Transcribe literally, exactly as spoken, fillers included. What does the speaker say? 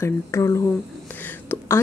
Control हो। तो आज।